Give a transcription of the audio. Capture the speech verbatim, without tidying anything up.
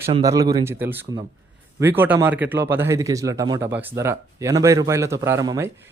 ధరల గురించి తెలుసుకుందాం. వీకోట మార్కెట్లో పదహైదు కేజీల టమోటా బాక్స్ ధర ఎనభై రూపాయలతో ప్రారంభమై.